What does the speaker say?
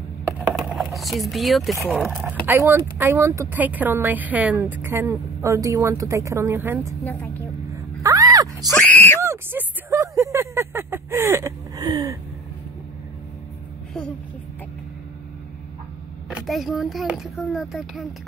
She's beautiful. I want to take her on my hand. Or do you want to take her on your hand? No, thank you. Ah! She's stuck! She's stuck! She's stuck. There's one tentacle, another tentacle.